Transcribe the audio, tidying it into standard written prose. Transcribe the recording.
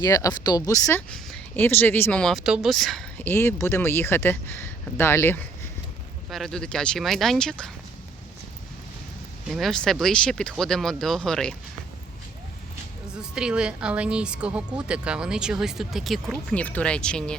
Є автобуси, і вже візьмемо автобус і будемо їхати далі. Попереду дитячий майданчик. І ми все ближче підходимо до гори. Зустріли аланійського кутика. Вони чогось тут такі крупні в Туреччині.